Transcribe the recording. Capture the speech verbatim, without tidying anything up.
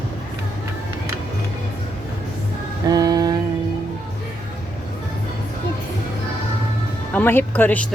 Ee, ama hep karıştı.